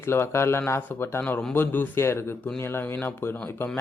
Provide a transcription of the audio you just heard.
வீட்டில் உக்காரலான்னு ஆசைப்பட்டாலும் ரொம்ப தூசியாக இருக்குது, துணியெல்லாம் வீணாக போயிடும். இப்போ.